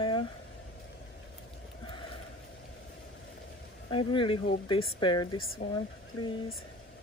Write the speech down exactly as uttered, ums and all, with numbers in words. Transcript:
I really hope they spare this one, please.